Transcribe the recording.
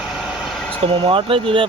So మా motor అయితే ఇదే.